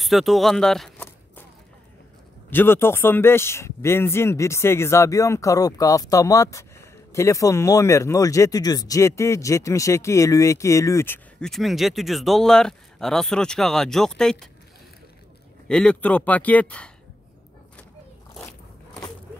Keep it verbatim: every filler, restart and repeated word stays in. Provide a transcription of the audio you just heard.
Түстө, туугандар. Жылы токсон беш, бензин, бир сегиз объем, коробка автомат. Телефон номер ноль жети жүз жети жетимиш эки элүү эки элүү үч. Үч миң жети жүз доллар, рассрочкага жок дейт. Электропакет.